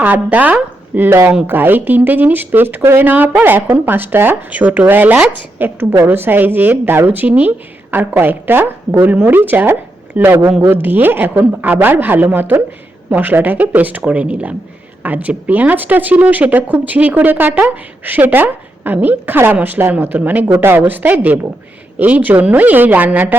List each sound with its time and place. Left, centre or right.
0.0 s a woman's voice: right
4.5 s a woman's voice: right
5.8 s a woman's voice: right
20.5 s a woman's voice: right